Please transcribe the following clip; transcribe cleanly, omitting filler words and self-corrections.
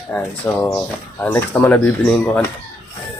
Ayan, so, next naman na bibilihin ko, ano,